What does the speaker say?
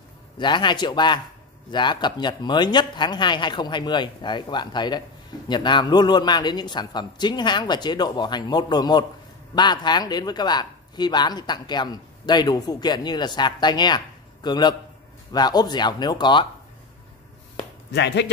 Giá 2,3 triệu, giá cập nhật mới nhất tháng 2 2020. Đấy, các bạn thấy đấy. Nhật Nam luôn luôn mang đến những sản phẩm chính hãng và chế độ bảo hành 1 đổi 1 3 tháng đến với các bạn. Khi bán thì tặng kèm đầy đủ phụ kiện như là sạc, tai nghe, cường lực và ốp dẻo nếu có. Giải thích.